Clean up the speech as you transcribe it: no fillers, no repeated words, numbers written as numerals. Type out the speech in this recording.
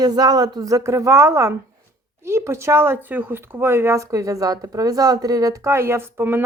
В'язала тут, закривала і почала цю хустковою в'язкою в'язати. Пров'язала три рядка, і я вспоминаю.